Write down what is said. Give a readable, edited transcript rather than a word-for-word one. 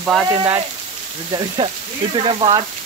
Bath in that. We took a bath.